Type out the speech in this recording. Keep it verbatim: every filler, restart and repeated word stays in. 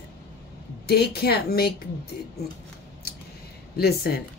They can't make... Listen,